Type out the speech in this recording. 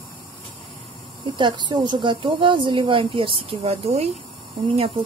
Итак, все уже готово. Заливаем персики водой. У меня